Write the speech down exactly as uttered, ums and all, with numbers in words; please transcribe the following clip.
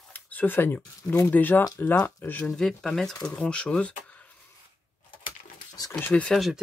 Ce fanion. Donc déjà, là, je ne vais pas mettre grand-chose. Ce que je vais faire, je vais peut-être